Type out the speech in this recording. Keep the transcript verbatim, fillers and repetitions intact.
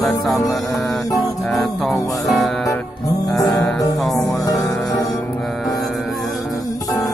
Polecam e, e, tą, e, e, tą e, e,